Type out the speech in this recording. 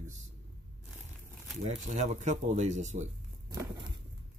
We actually have a couple of these this week.